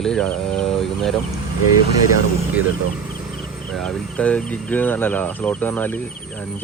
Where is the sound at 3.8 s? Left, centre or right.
Centre.